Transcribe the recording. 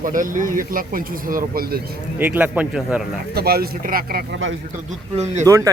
पडायली 1,25,000 रुपयाला द्यायची. 1,25,000ला. आता 22 litre, 11 11 22 litre दूध पिळून घ्यायचं. दोन.